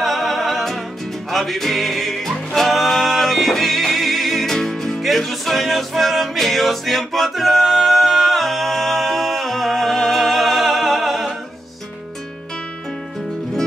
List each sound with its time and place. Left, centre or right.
0.0 s music: centre